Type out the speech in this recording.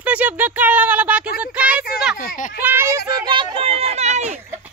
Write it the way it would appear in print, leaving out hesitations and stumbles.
शब्द कळला मला, बाकीचं काय सुद्धा कळलं नाही.